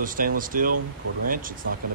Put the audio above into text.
Stainless steel, 1/4 inch. It's not going to